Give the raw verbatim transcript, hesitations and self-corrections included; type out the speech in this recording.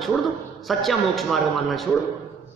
छोड़ दो, सच्चा मोक्ष मार्ग मानना छोड़ दो।